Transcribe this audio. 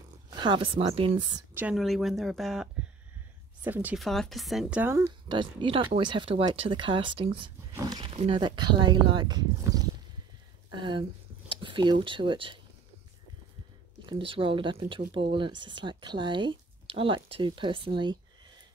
Harvest my bins generally when they're about 75% done. You don't always have to wait to the castings, you know, that clay-like feel to it. You can just roll it up into a ball and it's just like clay. I like to personally